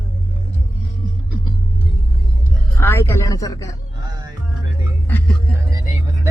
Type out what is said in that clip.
Hi കല്യാണ ചെറുക്കൻ. അങ്ങനെ ഇവരുടെ.